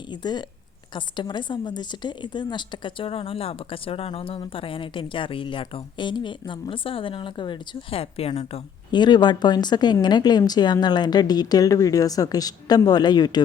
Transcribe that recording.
ഇത് കസ്റ്റമറെ സംബന്ധിച്ചിട്ട് ഇത് നഷ്ടക്കച്ചവടമാണോ ലാഭക്കച്ചവടമാണോ എന്നൊന്നും പറയാനായിട്ട് എനിക്കറിയില്ല കേട്ടോ. എനിവേ, നമ്മൾ സാധനങ്ങളൊക്കെ മേടിച്ചു, ഹാപ്പിയാണ് കേട്ടോ. ഈ റിവാർഡ് പോയിൻറ്റ്സ് ഒക്കെ എങ്ങനെ ക്ലെയിം ചെയ്യാം എന്നുള്ളതിന്റെ ഡീറ്റെയിൽഡ് വീഡിയോസൊക്കെ ഇഷ്ടം പോലെ യൂട്യൂബിൽ.